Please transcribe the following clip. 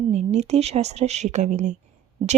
नीतिशास्त्र शिकविले. जे.